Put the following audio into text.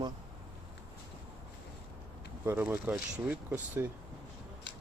Перемикач швидкостей.